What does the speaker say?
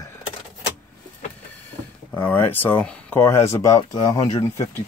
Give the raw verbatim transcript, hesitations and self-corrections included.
All right, so car has about a hundred fifty.